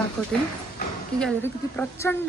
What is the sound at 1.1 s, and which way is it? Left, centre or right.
Speech, centre.